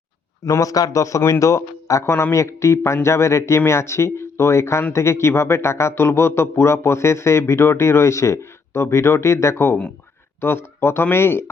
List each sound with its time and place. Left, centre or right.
0.5 s a man's voice: left